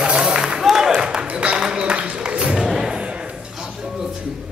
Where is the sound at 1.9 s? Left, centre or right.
Right.